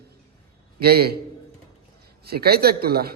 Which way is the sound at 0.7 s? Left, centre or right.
Right.